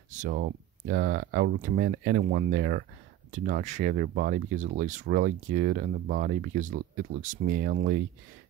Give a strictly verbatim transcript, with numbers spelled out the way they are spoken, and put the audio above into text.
So uh, I would recommend anyone there to not shave their body because it looks really good on the body, because it looks manly.